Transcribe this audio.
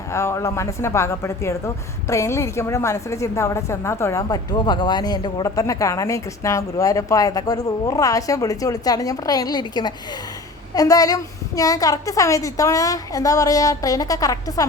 ഉള്ള മനസ്സിനെ പാകപ്പെടുത്തിയെടുത്തു. ട്രെയിനിലിരിക്കുമ്പോഴും മനസ്സിലെ ചിന്ത അവിടെ ചെന്നാൽ തൊഴാൻ പറ്റുമോ ഭഗവാനെ, എന്റെ കൂടെ തന്നെ കാണാനേ കൃഷ്ണ ഗുരുവായൂരപ്പ എന്നൊക്കെ ഒരു 100 പ്രാവശ്യം വിളിച്ച് വിളിച്ചാണ് ഞാൻ ട്രെയിനിലിരിക്കുന്നത്. എന്തായാലും ഞാൻ കറക്റ്റ് സമയത്ത് ഇത്തവണ എന്താ പറയുക, ട്രെയിനൊക്കെ കറക്റ്റ് സമയത്ത്.